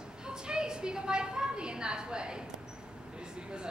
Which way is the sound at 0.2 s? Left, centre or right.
Right.